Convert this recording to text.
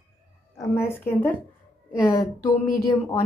अब मैं इसके अंदर 2 मीडियम।